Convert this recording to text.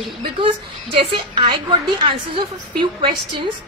Because जैसे I got the answers of a few questions.